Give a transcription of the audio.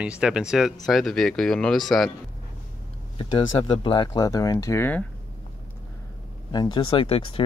When you step inside the vehicle, you'll notice that it does have the black leather interior. And just like the exterior,